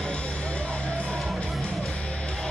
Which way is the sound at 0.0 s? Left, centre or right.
Centre.